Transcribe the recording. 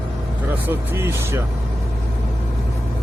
Красотища.